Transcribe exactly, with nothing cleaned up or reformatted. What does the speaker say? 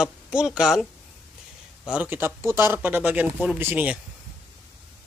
Pullkan, baru kita putar pada bagian volume di sininya.